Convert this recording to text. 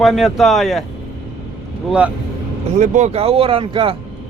Пам'ятає, була глибока оранка.